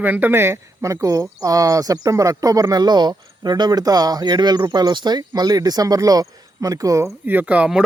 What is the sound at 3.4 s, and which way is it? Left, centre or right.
Speech, right.